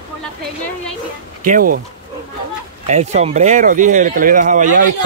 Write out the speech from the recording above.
Por la peña y ahí viene. ¿Qué vos? El sombrero, dije, el que le había dejado allá.